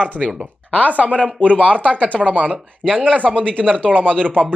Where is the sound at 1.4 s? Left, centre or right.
Left.